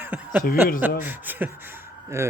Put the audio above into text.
Seviyoruz abi. Evet.